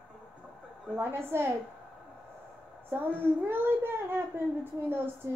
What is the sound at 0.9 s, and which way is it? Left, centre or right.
Speech, right.